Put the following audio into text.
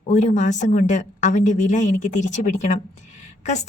ഒരു മാസം കൊണ്ട് അവന്റെ വില എനിക്ക് തിരിച്ചു പിടിക്കണം.